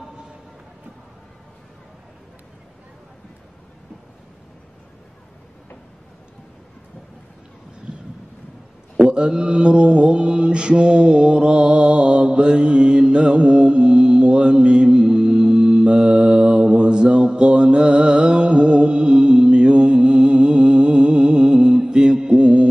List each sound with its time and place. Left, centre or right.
8.9 s mantra: right